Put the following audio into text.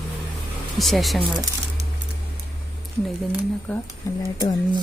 വിശേഷങ്ങൾ. ഇതിൽ നിന്നൊക്കെ നല്ലതായിട്ട് വന്ന്.